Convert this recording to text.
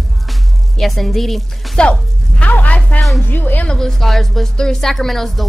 Yes, indeedy. So, how I found you and the Blue Scholars was through Sacramento's The